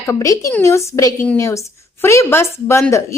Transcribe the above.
Breaking news, breaking news. Free bus bandh.